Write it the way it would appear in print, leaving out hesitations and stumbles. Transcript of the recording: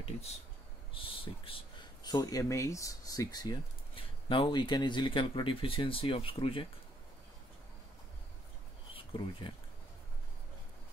It is 6. So MA is 6 here. Now we can easily calculate efficiency of screw jack.